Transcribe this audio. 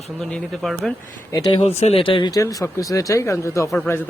সুন্দর নিয়ে নিতে পারবেন। এটাই হোলসেল, এটাই রিটেল, সবকিছু এটাই, কারণ যেহেতু অফার প্রাইসে।